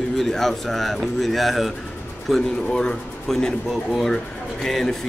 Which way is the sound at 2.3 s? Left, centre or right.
Centre.